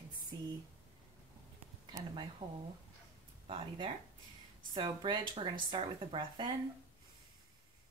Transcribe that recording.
You can see kind of my whole body there. So bridge, we're going to start with a breath in.